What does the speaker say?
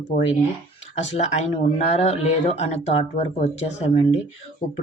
పోయింది. అసలు ఆయన ఉన్నారో లేదో అనే థాట్ వరకు వచ్చేసామండి. ఇప్పుడు.